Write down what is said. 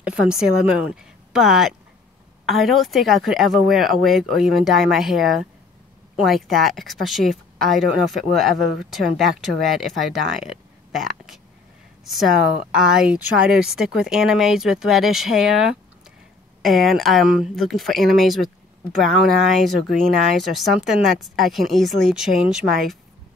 From Sailor Moon. But I don't think I could ever wear a wig or even dye my hair like that, especially if I don't know if it will ever turn back to red if I dye it back. So I try to stick with animes with reddish hair, and I'm looking for animes with brown eyes or green eyes or something that I can easily change my